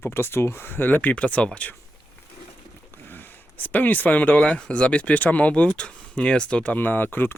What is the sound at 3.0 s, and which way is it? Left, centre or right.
Speech, left.